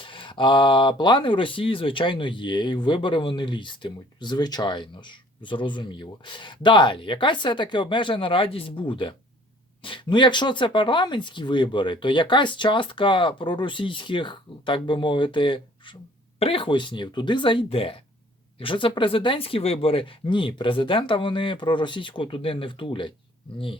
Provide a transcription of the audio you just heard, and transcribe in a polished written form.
А плани в Росії, звичайно, є, і в вибори вони лізтимуть. Звичайно ж, зрозуміло. Далі, якась все-таки обмежена радість буде. Ну, якщо це парламентські вибори, то якась частка проросійських, так би мовити, прихвостнів туди зайде. Якщо це президентські вибори, ні, президента вони проросійського туди не втулять. Ні.